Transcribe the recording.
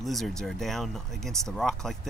Lizards are down against the rock like